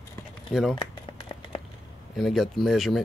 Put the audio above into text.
You know, and I got the measurement.